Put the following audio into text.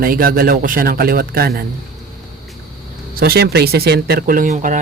Naigagalaw ko siya ng kaliwat kanan. So syempre, ise-center ko lang yung karayom.